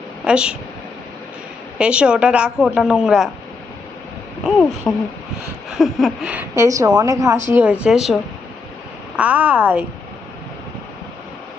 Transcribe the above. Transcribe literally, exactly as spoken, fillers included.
এসো এসো, ওটা রাখো, ওটা নোংরা। উফ, এসো, অনেক হাসি হয়েছে, এসো, আয়।